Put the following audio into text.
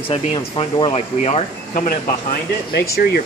Instead of being on the front door like we are, coming up behind it, make sure your